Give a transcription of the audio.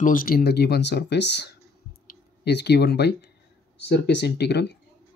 closed in the given surface is given by surface integral.